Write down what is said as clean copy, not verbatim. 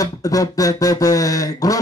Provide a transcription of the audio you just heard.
The